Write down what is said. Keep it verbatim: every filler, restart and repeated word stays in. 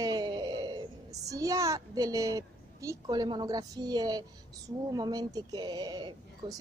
Sia delle piccole monografie su momenti che così.